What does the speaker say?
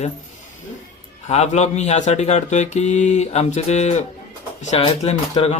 हा ब्लॉग मी ह्यासाठी काढतोय की आमचे जे शाळेतले मित्रगण.